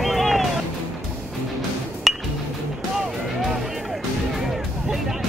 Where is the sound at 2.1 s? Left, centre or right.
Centre.